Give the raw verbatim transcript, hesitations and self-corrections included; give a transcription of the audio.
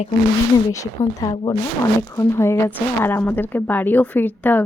এখন এখানে বেশিক্ষণ থাকবো না, অনেকক্ষণ হয়ে গেছে, আর আমাদেরকে বাড়িও ফিরতে হবে।